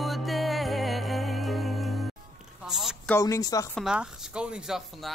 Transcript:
Het is Koningsdag vandaag. Het is Koningsdag vandaag.